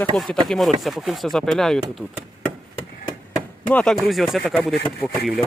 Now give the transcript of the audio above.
Хлопці так і морочаться, поки все запиляють тут. Ну а так, друзі, оце така буде тут покрівля.